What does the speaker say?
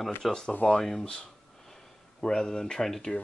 And adjust the volumes rather than trying to do